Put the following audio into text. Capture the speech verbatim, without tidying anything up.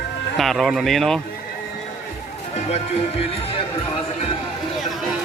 หน้าร้อนวันนี้เนาะ